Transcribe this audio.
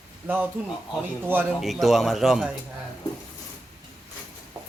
เราเอาทุ่นของอีกตัวหนึ่ง อีกตัวมาซ่อม ใส่